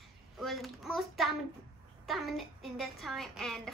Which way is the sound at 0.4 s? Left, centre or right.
Centre.